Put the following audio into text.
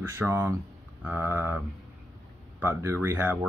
Strong. About to do a rehab.